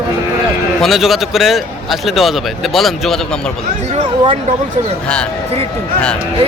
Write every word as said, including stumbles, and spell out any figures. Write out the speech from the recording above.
ফোনে যোগাযোগ করে আসলে দেওয়া যাবে। দে- বলেন, যোগাযোগ নাম্বার বলেন। Zero one double seven হ্যাঁ। থ্রি টু হ্যাঁ।